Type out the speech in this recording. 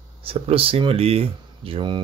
Se aproxima ali de um